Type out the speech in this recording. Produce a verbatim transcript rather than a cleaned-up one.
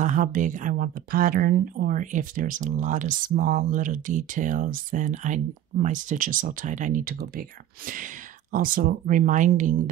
How big I want the pattern, or if there's a lot of small little details, then I my stitch is so tight I need to go bigger. Also reminding